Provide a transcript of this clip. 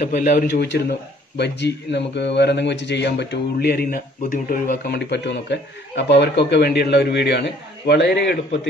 അപ്പോൾ എല്ലാവരും ചോദിച്ചിരുന്നു, ബജ്ജി നമുക്ക് വേറെ എന്തെങ്കിലും വെച്ച് ചെയ്യാൻ പറ്റുമോ, ഉള്ളി അരിയുന്ന ബുദ്ധിമുട്ട് ഒഴിവാക്കാൻ വേണ്ടി പറ്റുമോ എന്നൊക്കെ. അപ്പോൾ അവർക്കൊക്കെ വേണ്ടിയുള്ള ഒരു വീഡിയോ ആണ്. വളരെ എളുപ്പത്തിൽ.